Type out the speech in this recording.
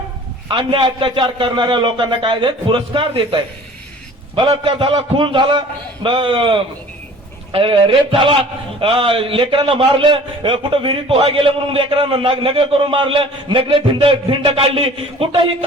अन्याय अत्याचार करणाऱ्या लोकांना काय देत? पुरस्कार देत आहे. बलात्कार झाला, खून झाला, रेप झाला, लेकरांना मारलं, कुठं विहिरीत पोहा गेलं म्हणून लेकरांना नग्न करून मारलं, नग्न धिंड धिंड काढली, कुठंही.